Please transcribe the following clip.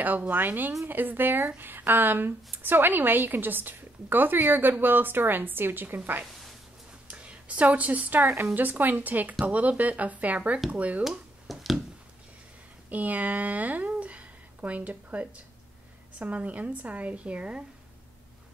Of lining is there. So anyway, you can just go through your Goodwill store and see what you can find. So to start, I'm just going to take a little bit of fabric glue and going to put some on the inside here.